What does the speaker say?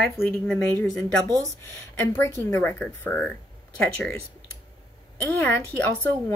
Leading the majors in doubles and breaking the record for catchers. And he also